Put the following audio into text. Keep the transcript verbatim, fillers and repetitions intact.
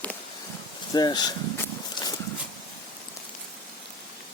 Теж.